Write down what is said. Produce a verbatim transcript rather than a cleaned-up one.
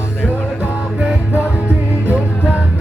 เธอบอกเหตุผลที่หยุดครั้ง